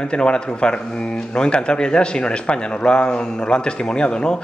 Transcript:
No van a triunfar, no en Cantabria ya, sino en España, nos lo han testimoniado, ¿no?